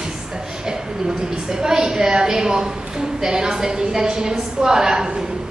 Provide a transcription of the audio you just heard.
Di Montecristo. E poi avremo tutte le nostre attività di cinema scuola.